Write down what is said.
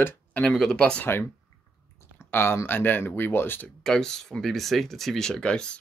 And then we got the bus home. And then we watched Ghosts from BBC, the TV show Ghosts.